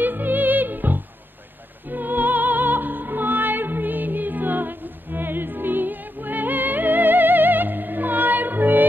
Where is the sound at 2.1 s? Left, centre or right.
Right.